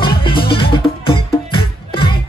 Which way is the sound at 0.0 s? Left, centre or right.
Centre.